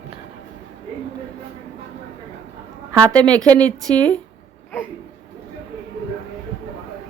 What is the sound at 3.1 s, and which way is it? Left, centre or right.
A woman's voice, centre.